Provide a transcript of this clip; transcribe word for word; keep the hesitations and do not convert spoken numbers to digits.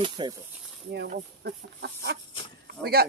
Newspaper. Yeah, well, we got.